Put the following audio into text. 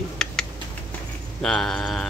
Nah.